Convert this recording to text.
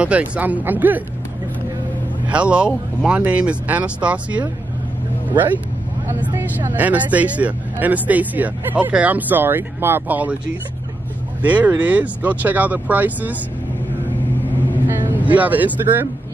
No thanks, I'm good. Hello, my name is Anastasia, right? Anastasia. Anastasia. Anastasia. Okay, I'm sorry. My apologies. There it is. Go check out the prices. And you have an Instagram?